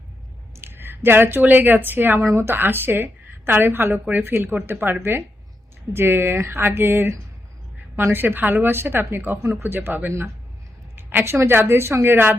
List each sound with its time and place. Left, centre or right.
0.5 s a woman's voice: right
2.2 s speech: right
2.5 s a woman's voice: right